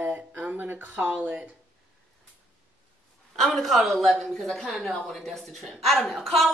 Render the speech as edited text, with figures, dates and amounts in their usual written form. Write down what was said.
I'm gonna call it 11 because I kind of know I want to dust the trim. I don't know. Call